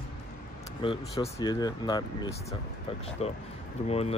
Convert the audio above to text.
Мы все съели на месте. Так что, думаю, на